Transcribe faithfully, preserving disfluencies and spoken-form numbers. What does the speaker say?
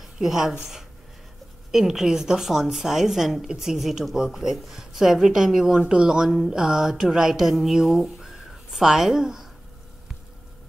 You have increased the font size and it's easy to work with. So every time you want to learn uh, to write a new file,